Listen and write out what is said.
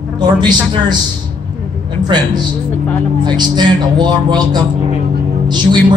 To our visitors and friends, I extend a warm welcome as you